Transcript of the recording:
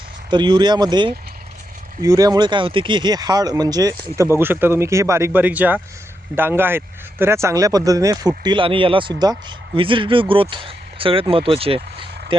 तर युरियामुळे काय होते की हे हाड, म्हणजे इथं बघू शकता तुम्ही की हे बारीक बारीक ज्या डांगा आहेत, तर ह्या चांगल्या पद्धतीने फुटतील आणि यालासुद्धा व्हेजिटेटिव्ह ग्रोथ सगळ्यात महत्त्वाची आहे.